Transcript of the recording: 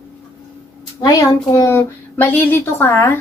Ngayon, kung malilito ka,